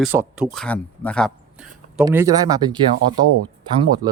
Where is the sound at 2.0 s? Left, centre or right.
Centre.